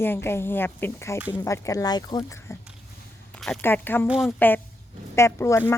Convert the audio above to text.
ยงก็แหบเป็นไข้เป็นหวัดกันหลายคนค่ะ อากาศคำม่วงแปรปรวน